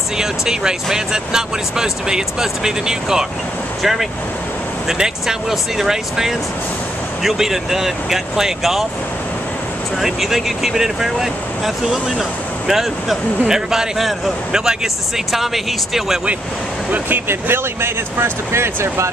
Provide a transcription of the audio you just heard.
COT race fans. That's not what it's supposed to be. It's supposed to be the new car. Jeremy, the next time we'll see the race fans, you'll be done got playing golf. That's right. You think you can keep it in the fairway? Absolutely not. No? No. Everybody? Bad hook. Nobody gets to see Tommy. He's still wet. We'll keep it. Billy made his first appearance, everybody.